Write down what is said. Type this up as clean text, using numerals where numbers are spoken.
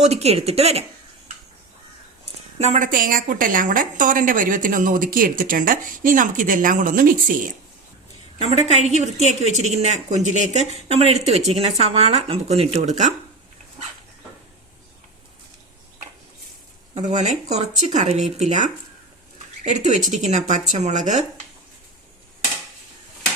ഒതുക്കി എടുത്തിട്ട് വരാം. നമ്മുടെ തേങ്ങാക്കൂട്ടെല്ലാം കൂടെ തോരന്റെ പരുവത്തിനൊന്ന് ഒതുക്കി എടുത്തിട്ടുണ്ട്. ഇനി നമുക്കിതെല്ലാം കൂടെ ഒന്ന് മിക്സ് ചെയ്യാം. നമ്മുടെ കഴുകി വൃത്തിയാക്കി വെച്ചിരിക്കുന്ന കൊഞ്ചിലേക്ക് നമ്മൾ എടുത്തു വെച്ചിരിക്കുന്ന സവാള നമുക്കൊന്ന് ഇട്ട് കൊടുക്കാം. അതുപോലെ കുറച്ച് കറിവേപ്പില, എടുത്തു വെച്ചിരിക്കുന്ന പച്ചമുളക്,